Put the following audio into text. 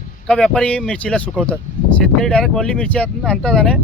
का व्यापारी मिरचीला सुकवतात? शेतकरी डायरेक्ट वल्ली मिरची आणतात आणि.